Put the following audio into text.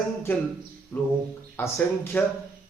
असंख्य लोक, असंख्य.